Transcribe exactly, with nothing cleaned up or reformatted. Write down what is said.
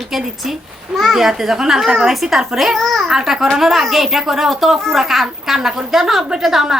দিচ্ছি। দিয়াতে যখন আলটা করাইছি, তারপরে আলটা করানোর আগে এটা করে ও তো পুরা কান্না করে, দেন আব্বু এটা দাও না।